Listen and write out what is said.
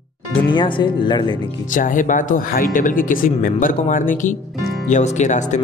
दुनिया से लड़ लेने की। चाहे बात हो हाई टेबल के किसी मेंबर को मारने की या उसके रास्ते में।